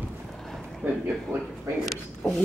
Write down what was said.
You have to lick your fingers.